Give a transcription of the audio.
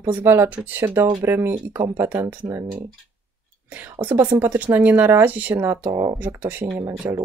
Pozwala czuć się dobrymi i kompetentnymi. Osoba sympatyczna nie narazi się na to, że ktoś jej nie będzie lubił.